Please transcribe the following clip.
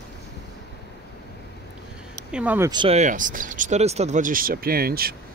I mamy przejazd 425.